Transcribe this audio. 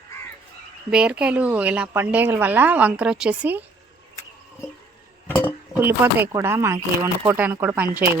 బీరకాయలు ఇలా పండేగల వల్ల వంకర వచ్చేసి కుళ్ళిపోతాయి కూడా, మనకి వండుకోవటానికి కూడా పనిచేయవు.